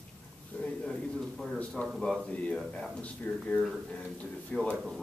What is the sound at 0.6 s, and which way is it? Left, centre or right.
A man's voice, centre.